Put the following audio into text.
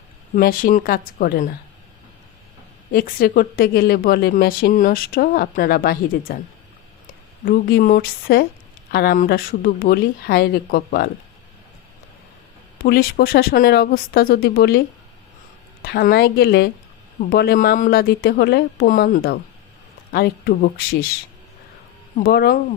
Machine কাজ করে না। এক্স রে করতে গেলে বলে মেশিন নষ্ট, আপনারা বাহিরে যান। রুগী মরছে আর আমরা শুধু বলি হায় রে কপাল। পুলিশ প্রশাসনের অবস্থা যদি বলি, থানায় গেলে বলে মামলা দিতে হলে প্রমাণ দাও আর একটু বকশিস। বরং।